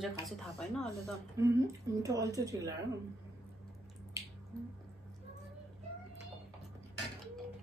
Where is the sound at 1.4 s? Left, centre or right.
Centre.